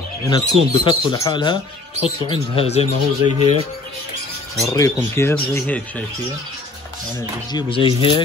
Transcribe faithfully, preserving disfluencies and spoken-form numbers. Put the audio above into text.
انها تكون بفتحه لحالها، تحطه عندها زي ما هو زي هيك. اوريكم كيف، زي هيك شايفين؟ يعني بتجيبوا زي هيك.